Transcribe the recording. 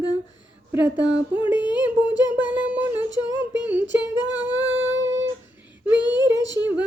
ప్రతాపుడే భుజబలమును చూపించగా Veera Shiva.